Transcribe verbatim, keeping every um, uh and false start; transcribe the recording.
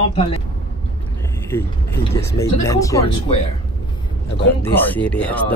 Palais. He, he just made So the Concorde mention Square. about this Concorde, city has the